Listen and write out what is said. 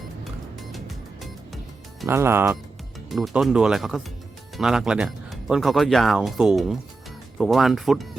น่ารัก ดูต้นดูอะไรเขาก็ น่ารักแล้วเนี่ย ต้นเขาก็ยาวสูง สูงประมาณฟุต